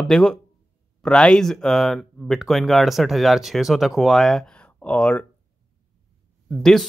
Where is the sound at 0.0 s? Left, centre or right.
Centre.